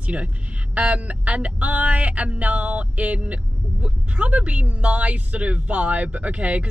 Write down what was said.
You know. And I am now in probably my sort of vibe, okay, because